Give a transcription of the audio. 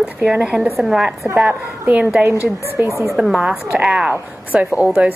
Fiona Henderson writes about the endangered species, the masked owl. So for all those